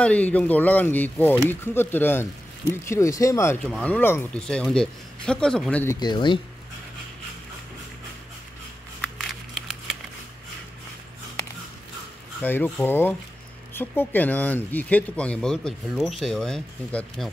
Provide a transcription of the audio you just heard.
마리 정도 올라가는 게 있고, 이 큰 것들은 1kg에 3마리 좀 안 올라간 것도 있어요. 근데 섞어서 보내드릴게요. 자, 이렇고 숫꽃게는 이 개뚜껑에 먹을 것이 별로 없어요. 그러니까 그냥.